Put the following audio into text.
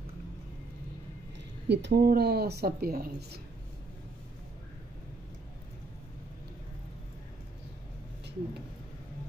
ये थोड़ा सा प्याज, ठीक है।